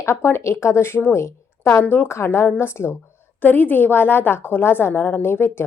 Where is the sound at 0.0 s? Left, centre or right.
Left.